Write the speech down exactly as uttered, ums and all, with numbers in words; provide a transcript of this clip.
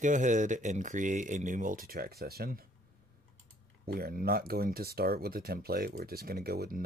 Go ahead and create a new multitrack session. We are not going to start with a template. We're just gonna go with